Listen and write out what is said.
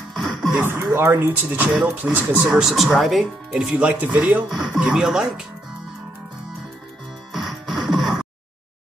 If you are new to the channel, please consider subscribing. And if you like the video, give me a like.